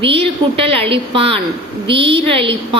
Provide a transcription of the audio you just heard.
வீறு கூட்டல் அளிப்பான், வீரளிப்பான்.